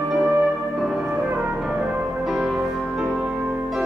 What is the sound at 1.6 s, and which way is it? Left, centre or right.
Music, centre.